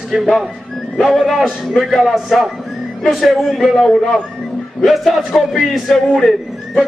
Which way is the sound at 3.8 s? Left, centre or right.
Centre.